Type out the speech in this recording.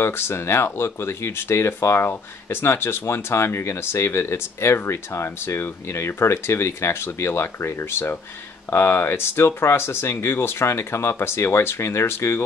And Outlook with a huge data file. It's not just one time you're going to save it, it's every time. So, you know, your productivity can actually be a lot greater. So it's still processing. Google's trying to come up. I see a white screen. There's Google.